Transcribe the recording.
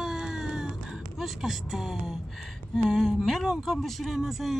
もしかして、メロンかもしれません。